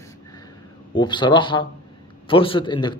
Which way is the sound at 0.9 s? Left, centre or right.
Centre.